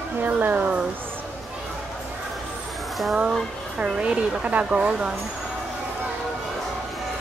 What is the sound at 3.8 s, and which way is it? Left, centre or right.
A woman's voice, centre.